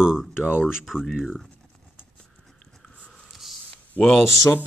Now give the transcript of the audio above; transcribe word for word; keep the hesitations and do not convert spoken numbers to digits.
Dollars per year. Well, something.